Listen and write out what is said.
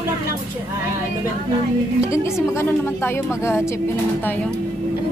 Din kasi mag-ano naman tayo, mag-chip in naman tayo.